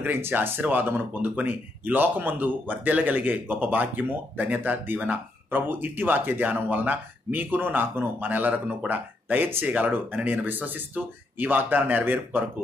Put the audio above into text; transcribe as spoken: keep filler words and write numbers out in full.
అనుగ్రహించే ఆశీర్వాదమును పొందుకొని ఈ లోకమందు వర్ధిల్లగలిగే గొప్ప భాగ్యము, ధన్యత, దీవెన ప్రభు ఇట్టి వాక్య ధ్యానం వలన మీకును నాకును మన ఎల్లరకును కూడా దయచేయగలడు అని నేను విశ్వసిస్తూ ఈ వాగ్దాన నెరవేర్పు కొరకు.